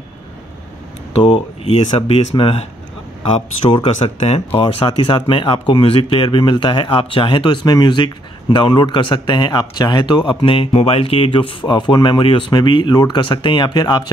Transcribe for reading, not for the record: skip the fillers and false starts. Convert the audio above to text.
तो ये सब भी इसमें आप स्टोर कर सकते हैं। और साथ ही साथ में आपको म्यूज़िक प्लेयर भी मिलता है। आप चाहें तो इसमें म्यूज़िक डाउनलोड कर सकते हैं, आप चाहें तो अपने मोबाइल की जो फ़ोन मेमोरी है उसमें भी लोड कर सकते हैं, या फिर आप